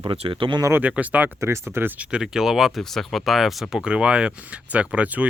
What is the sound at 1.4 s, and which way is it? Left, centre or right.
Speech, right.